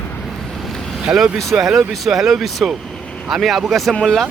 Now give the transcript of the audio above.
Hello বিশ্ব, hello বিশ্ব, hello বিশ্ব, আমি আবু কাসেম মোল্লা।